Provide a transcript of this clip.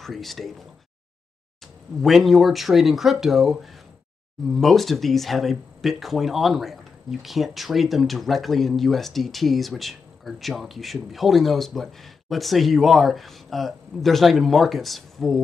Pretty stable. When you're trading crypto, most of these have a Bitcoin onramp. You can't trade them directly in USDTs, which are junk. You shouldn't be holding those, but let's say you are. There's not even markets for